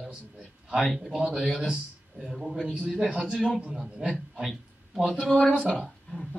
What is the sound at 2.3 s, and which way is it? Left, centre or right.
Speech, centre.